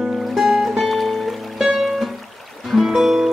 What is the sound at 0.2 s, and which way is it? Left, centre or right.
Music, centre.